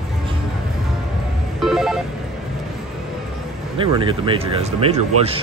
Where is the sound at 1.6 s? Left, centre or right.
Centre.